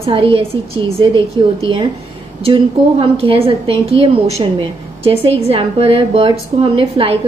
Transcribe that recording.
सारी ऐसी चीज़ें देखी होती हैं जिनको हम कह सकते हैं कि ये मोशन में है। जैसे एग्जाम्पल है, बर्ड्स को हमने फ्लाई।